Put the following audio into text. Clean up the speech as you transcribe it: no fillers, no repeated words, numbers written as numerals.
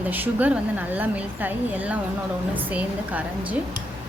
அந்த சுகர் வந்து நல்லா மெல்ட் ஆகி எல்லாம் ஒன்றோட ஒன்று சேர்ந்து கரைஞ்சி.